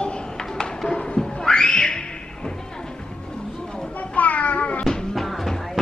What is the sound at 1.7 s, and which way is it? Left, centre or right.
Music, left.